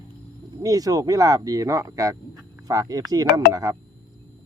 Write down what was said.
มีโชคมีลาภดีเนาะก็ฝาก FC นำนะครับ